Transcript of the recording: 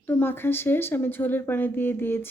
তো মাখা শেষ, আমি ঝোলের পানি দিয়ে দিয়েছি।